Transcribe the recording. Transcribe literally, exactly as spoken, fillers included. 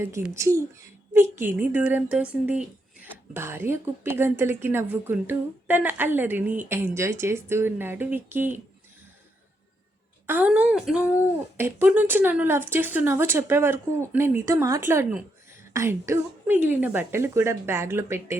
గించి విక్కీని దూరం తోసింది. భార్య కుప్పి గంతలకి నవ్వుకుంటూ తన అల్లరిని ఎంజాయ్ చేస్తూ ఉన్నాడు విక్కీ. అవును, నువ్వు ఎప్పటి నుంచి నన్ను లవ్ చేస్తున్నావో చెప్పే వరకు నేను నీతో మాట్లాడను అంటూ మిగిలిన బట్టలు కూడా బ్యాగ్లో పెట్టే.